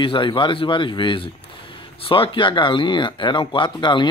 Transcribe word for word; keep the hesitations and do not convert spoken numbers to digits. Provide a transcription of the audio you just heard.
Aí várias e várias vezes. Só que a galinha, eram quatro galinhas.